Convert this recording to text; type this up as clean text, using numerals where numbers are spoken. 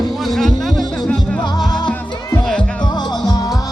ม่วนครับ นะครับ สนุกสนานครับ